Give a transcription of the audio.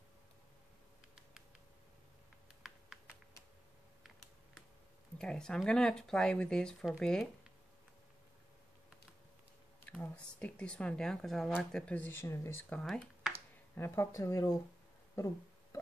Okay, so I'm going to have to play with this for a bit. I'll stick this one down because I like the position of this guy. And I popped a little.